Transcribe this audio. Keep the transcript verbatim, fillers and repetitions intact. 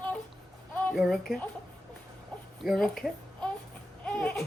요렇게, 요렇게.